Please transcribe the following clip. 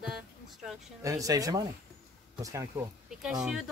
The instruction. And it saves you money. That's kind of cool. Because you